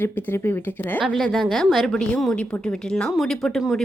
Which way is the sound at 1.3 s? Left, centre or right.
Centre.